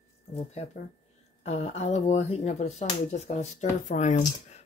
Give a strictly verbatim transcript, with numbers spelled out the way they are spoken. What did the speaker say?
A little pepper. Uh, olive oil heating up with the sun. We're just gonna stir fry them.